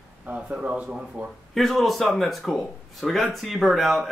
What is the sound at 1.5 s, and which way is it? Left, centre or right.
Speech, centre.